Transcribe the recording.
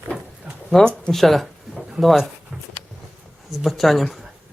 Ну, Мішеля, давай. З батянням.